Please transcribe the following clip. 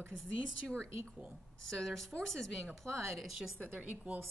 Because these two are equal. So there's forces being applied, it's just that they're equal.